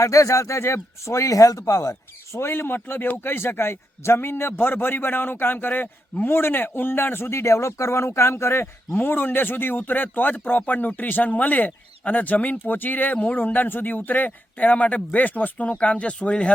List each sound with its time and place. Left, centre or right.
0.0 s speech: left
2.3 s a man's voice: left
9.0 s speech: left